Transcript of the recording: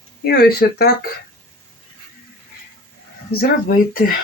І ось отак зробити.